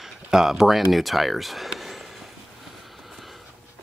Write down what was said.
Brand new tires.